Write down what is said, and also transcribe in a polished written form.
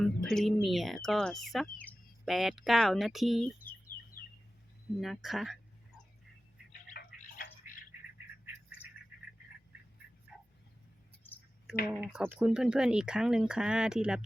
พรีเมียร์ก็สัก 8-9 นาที นะคะ ก็ขอบคุณเพื่อนๆอีกครั้งหนึ่งค่ะที่รับ